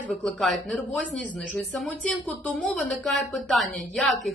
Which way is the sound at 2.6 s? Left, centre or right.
Centre.